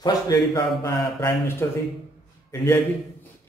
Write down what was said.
First lady prime minister थी India की।